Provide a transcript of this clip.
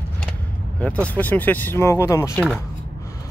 Это с 87 -го года машина.